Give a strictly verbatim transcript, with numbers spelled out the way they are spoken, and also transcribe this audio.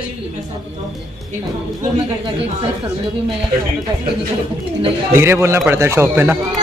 वो मैं घर जाके एक्सरसाइज करूँगी, अभी मैं यहाँ शॉप पे बैठ के नहीं कर सकती। नहीं। धीरे बोलना पड़ता है शॉप पे ना।